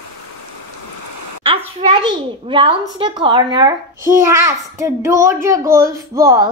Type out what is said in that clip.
As Freddy rounds the corner, he has to dodge a golf ball.